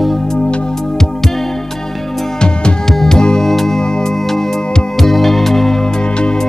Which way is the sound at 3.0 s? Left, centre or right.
Left.